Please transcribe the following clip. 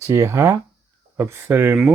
지하, 읍설무.